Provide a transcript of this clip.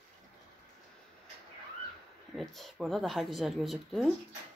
Evet, burada daha güzel gözüktü.